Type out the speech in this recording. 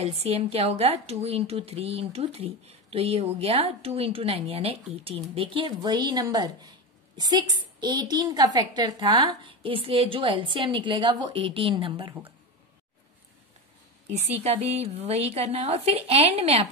LCM क्या होगा? 2 into 3 into 3, तो ये हो गया 2 इंटू 9 यानी 18। देखिए वही नंबर 6 18 का फैक्टर था, इसलिए जो एलसीएम निकलेगा वो 18 नंबर होगा। इसी का भी वही करना है और फिर एंड में आप।